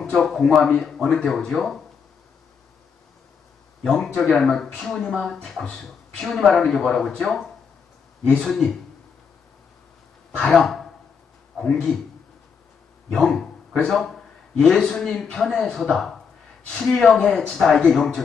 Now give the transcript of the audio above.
영적 공허함이 어느 때 오지요? 영적이라는 말 퓨니마티코스. 퓨니마라는 게 뭐라고 했죠? 예수님, 바람, 공기, 영. 그래서 예수님 편에 서다, 신령해지다. 이게 영적.